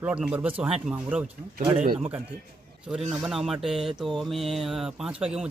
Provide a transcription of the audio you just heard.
Plot number 260માં હું રહું છું ભાડેના મકાનથી. ચોરીના બનાવ માટે તો અમે 5 વાગે હું.